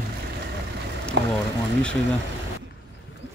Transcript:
Allora, о, Міша йде.